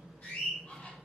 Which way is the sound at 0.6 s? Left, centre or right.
Left.